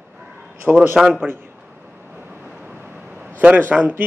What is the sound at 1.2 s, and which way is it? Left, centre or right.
Speech, right.